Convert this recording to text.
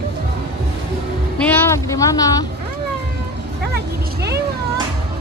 Mia lagi di mana? Halo, kita lagi di Jewo.